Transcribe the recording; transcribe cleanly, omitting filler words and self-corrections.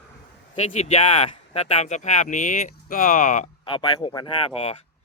เครื่องฉีดยาถ้าตามสภาพนี้ก็เอาไป6,500พอ